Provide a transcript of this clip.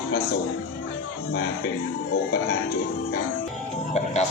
พระสงฆ์มาเป๋นองค์ประธานจุดครับ กับ